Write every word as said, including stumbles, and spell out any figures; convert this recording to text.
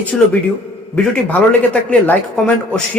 ছিল ভিডিও। ভিডিওটি ভালো লেগে থাকলে লাইক, কমেন্ট ও শেয়ার।